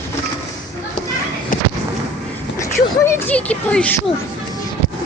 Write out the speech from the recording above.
А чого я тільки пройшов?